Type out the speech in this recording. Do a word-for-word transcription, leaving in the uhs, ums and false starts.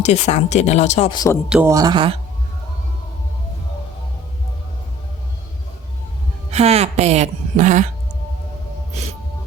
เจ็ดสามเจ็ดเนี่ยเราชอบส่วนตัวนะคะ ห้าแปดนะคะ